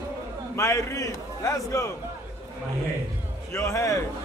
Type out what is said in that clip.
My rib. Let's go. My head. Your head.